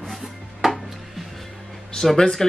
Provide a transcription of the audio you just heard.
So basically,